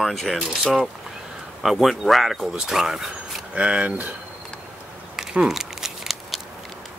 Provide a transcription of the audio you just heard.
Orange handle. So I went radical this time, and.